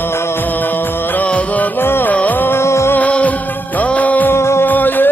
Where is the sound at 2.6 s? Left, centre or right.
Left.